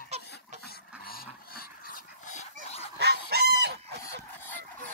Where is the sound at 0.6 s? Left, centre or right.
Left.